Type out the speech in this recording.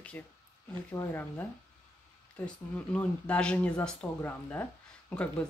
За килограмм, да? То есть, ну, даже не за 100 грамм, да? Ну, как бы.